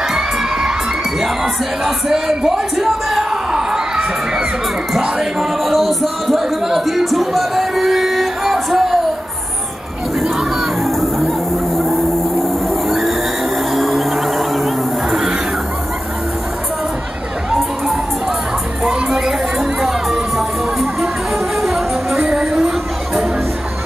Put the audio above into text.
Ja, Marcel, Marcel, wollt ihr mehr? Da legen wir nochmal los, da drücken wir auf die Tube, Baby! Abschuss!